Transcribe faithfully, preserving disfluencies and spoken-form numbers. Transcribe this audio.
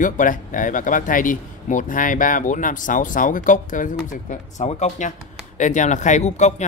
Nước vào đây. Đấy, và các bác thay đi một hai ba bốn năm sáu, sáu cái cốc, sáu cái cốc nhá. Lên cho em là khay úp cốc nhá.